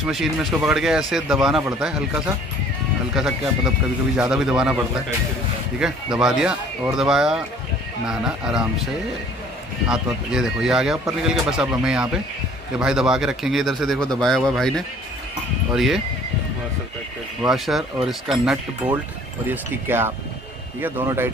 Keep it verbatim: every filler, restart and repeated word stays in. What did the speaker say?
Machine में इसको पकड़ के ऐसे दबाना पड़ता है, हल्का सा हल्का सा, क्या मतलब कभी कभी ज़्यादा भी दबाना पड़ता है, ठीक है। दबा दिया और दबाया, ना ना आराम से हाथ वाथ, ये देखो ये आ गया ऊपर निकल के। बस अब हमें यहाँ पे ये भाई दबा के रखेंगे, इधर से देखो दबाया हुआ भाई ने, और ये वाशर और इसका नट बोल्ट और ये इसकी कैप, ठीक है, दोनों टाइट।